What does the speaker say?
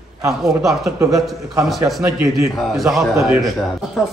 Hə, orada artıq dövlət komissiyasına gedib, izahat da verib. Atası.